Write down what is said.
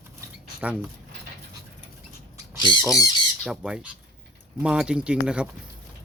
ตั้ง ถือกล้องจับไว้ มาจริง ๆ นะครับ